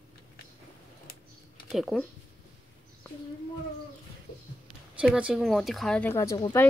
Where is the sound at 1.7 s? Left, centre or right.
Centre.